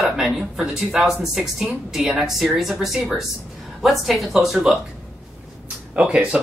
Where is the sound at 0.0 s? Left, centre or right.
Centre.